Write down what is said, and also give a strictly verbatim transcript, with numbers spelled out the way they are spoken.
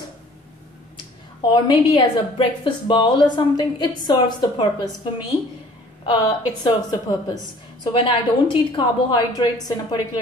Or maybe as a breakfast bowl or something. It serves the purpose. For me, uh, it serves the purpose. So when I don't eat carbohydrates in a particular